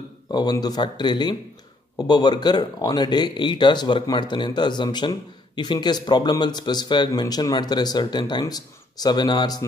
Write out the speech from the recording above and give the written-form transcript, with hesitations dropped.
ಒಂದು ಫ್ಯಾಕ್ಟ್ರಿಯಲ್ಲಿ ಒಬ್ಬ worker on a day 8 hours work ಮಾಡ್ತಾನೆ ಅಂತ assumption. If in case ಪ್ರಾಬ್ಲಮಲ್ಲಿ specify ಆಗಿ ಮೆನ್ಷನ್ ಮಾಡ್ತಾರೆ certain times 7 hours.